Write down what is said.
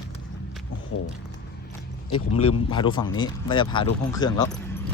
โอ้โห เอ้ยผมลืมพาดูฝั่งนี้ไม่จะพาดูห้องเครื่องแล้ว